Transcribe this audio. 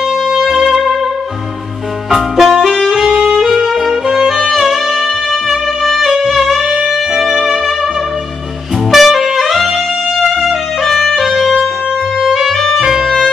(no speech)